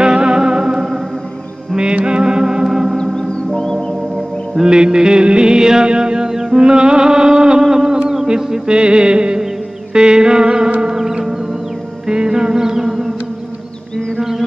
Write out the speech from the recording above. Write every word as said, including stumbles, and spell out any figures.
मेरा लिख लिया नाम इस पे तेरा तेरा तेरा।